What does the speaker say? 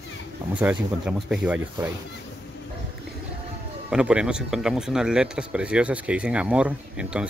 Vamos a ver si encontramos pejibayes por ahí. Bueno, por ahí nos encontramos unas letras preciosas que dicen amor. Entonces